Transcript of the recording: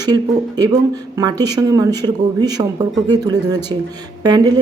শিল্প এবং মাটির সঙ্গে মানুষের গভীর সম্পর্ককে তুলে ধরেছে। প্যান্ডেলের।